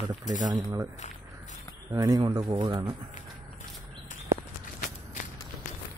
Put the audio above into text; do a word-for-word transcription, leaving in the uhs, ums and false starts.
അടുപ്പിലിതാ ഞങ്ങൾ ഏണിയും കൊണ്ട് പോവുകയാണ്.